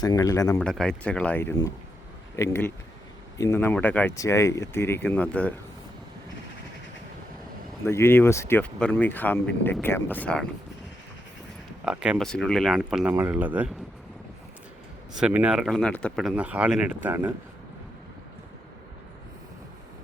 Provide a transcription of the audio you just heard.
ദിവസങ്ങളിലെ നമ്മുടെ കാഴ്ചകളായിരുന്നു. എങ്കിൽ ഇന്ന് നമ്മുടെ കാഴ്ചയായി എത്തിയിരിക്കുന്നത് the university of ബർമിംഗ്ഹാമിന്റെ ക്യാമ്പസാണ്. ആ ക്യാമ്പസിനുള്ളിലാണിപ്പോൾ നമ്മളുള്ളത്. സെമിനാറുകൾ നടത്തപ്പെടുന്ന ഹാളിനടുത്താണ്.